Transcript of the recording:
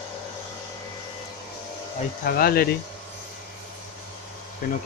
Ahí está Gallery, que no.